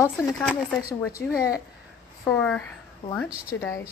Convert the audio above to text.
Post in the comment section what you had for lunch today.